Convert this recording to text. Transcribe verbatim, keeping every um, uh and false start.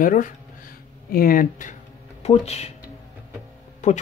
Mirror and put put.